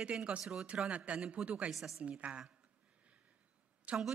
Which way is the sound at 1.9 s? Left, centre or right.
Right.